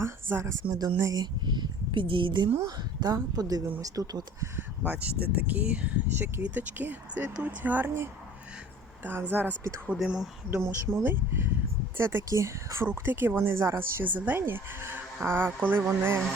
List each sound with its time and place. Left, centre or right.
0.0 s speech: right
0.7 s speech: right
2.6 s speech: right
4.9 s speech: right
9.3 s speech: right
10.0 s speech: centre
10.6 s speech: right